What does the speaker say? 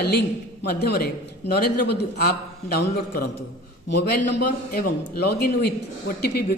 Link ମାଧ୍ୟମରେ Narendra Modi app download କରନ୍ତୁ। Mobile number ଏବଂ login with OTP.